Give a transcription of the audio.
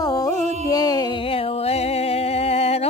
देवर।